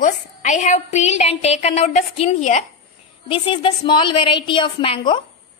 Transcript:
I have peeled and taken out the skin here. This is the small variety of mango.